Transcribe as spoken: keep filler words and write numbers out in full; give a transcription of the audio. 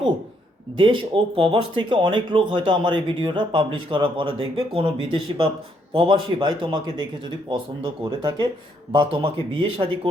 আপু, দেশ ও প্রবাস থেকে অনেক লোক হয়তো আমার এই ভিডিওটা পাবলিশ করার পরে দেখবে, কোনো বিদেশি বা প্রবাসী ভাই তোমাকে দেখে যদি পছন্দ করে থাকে বা তোমাকে বিয়ে শাদী।